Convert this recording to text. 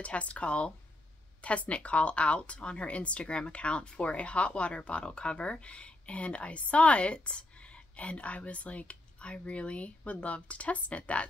Test knit call out on her Instagram account for a hot water bottle cover, and I saw it and I was like, I really would love to test knit that.